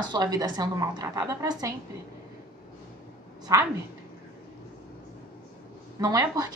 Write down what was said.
Sua vida sendo maltratada para sempre. Sabe? Não é porque